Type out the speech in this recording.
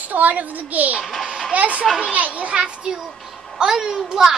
Start of the game. That's something that you have to unlock.